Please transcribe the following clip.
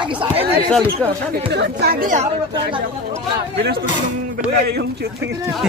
Sali ka, sali ka. Binastos nung Belayo yung shooting.